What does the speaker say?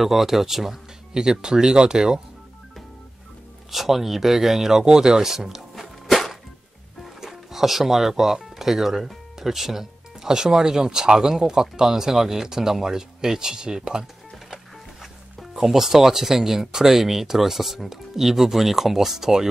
결과가 되었지만 이게 분리가 되어 1200엔이라고 되어 있습니다. 하슈말과 대결을 펼치는, 하슈말이 좀 작은 것 같다는 생각이 든단 말이죠. HG판. 건버스터 같이 생긴 프레임이 들어있었습니다. 이 부분이 건버스터, 이